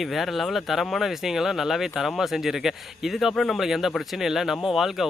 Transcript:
வேற லெவலில் தரமான விஷயங்கள்லாம் நல்லாவே தரமாக செஞ்சிருக்க. இதுக்கப்புறம் நம்மளுக்கு எந்த பிரச்சனையும் இல்லை. நம்ம வாழ்க்கை.